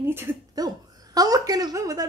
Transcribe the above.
I need to film. How am I gonna film without